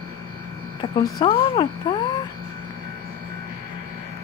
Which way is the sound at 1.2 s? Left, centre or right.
Left.